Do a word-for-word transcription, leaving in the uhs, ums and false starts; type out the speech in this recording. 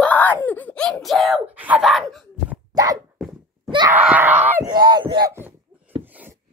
Run into heaven!